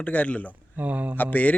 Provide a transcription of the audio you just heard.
കാര്യമില്ലല്ലോ. ആ പേര്.